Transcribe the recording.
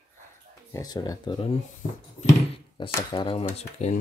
Ya, sudah turun. Kita sekarang masukin.